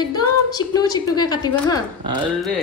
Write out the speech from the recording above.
একদম চিকনু চিকনুকে কাটিবা হা। আৰে।